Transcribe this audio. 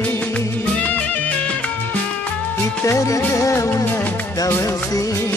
හිත රිදවුණ දවසේ.